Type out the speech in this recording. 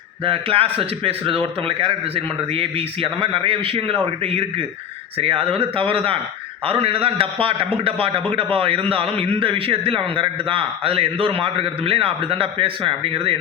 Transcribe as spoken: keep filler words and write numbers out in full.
இந்த கிளாஸ் வச்சு பேசுறது, ஒருத்தவங்களை கேரக்டர் டிசைன் பண்ணுறது, ஏபிசி, அந்த மாதிரி நிறைய விஷயங்கள் அவர்கிட்ட இருக்குது. சரியா? அது வந்து தவறு தான். அருண் என்னதான் டப்பா டபுக்கு டப்பா டபுக்கு டப்பா இருந்தாலும் இந்த விஷயத்தில் அவன் கரெக்டு தான். அதில் எந்த ஒரு மாற்று கருத்தும் இல்லை. நான் அப்படி தான்டா பேசுவேன் அப்படிங்கிறது.